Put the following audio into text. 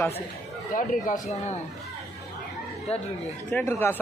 காசு. தேட்டருக்கு காசு தானே? தேட்டருக்கு. தேட்டரு காசு.